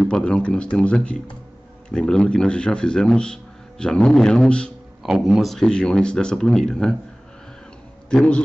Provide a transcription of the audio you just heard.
O padrão que nós temos aqui. Lembrando que nós já fizemos, já nomeamos algumas regiões dessa planilha, né? Temos o